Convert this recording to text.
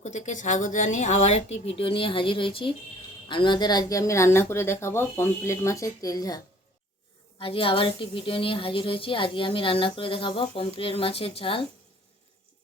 থেকে স্বাগত জানিয়ে আবার একটি ভিডিও নিয়ে হাজির হয়েছি। আপনাদের আজকে আমি রান্না করে দেখাবো পমফ্রেট মাছের তেল ঝাল। আজকে আবার একটি ভিডিও নিয়ে হাজির হয়েছি। আজকে আমি রান্না করে দেখাবো পমফ্রেট মাছের ঝাল।